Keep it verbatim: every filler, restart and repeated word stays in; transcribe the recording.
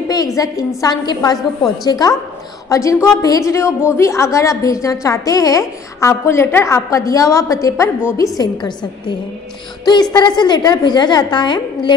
पे एग्जैक्ट इंसान के पास वो पहुंचेगा और जिनको आप भेज रहे हो वो भी अगर आप भेजना चाहते हैं आपको लेटर आपका दिया हुआ पते पर वो भी सेंड कर सकते हैं। तो इस तरह से लेटर भेजा जाता है।